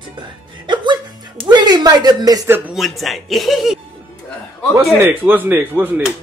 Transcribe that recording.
Willie might have messed up one time. What's next? What's next? What's next?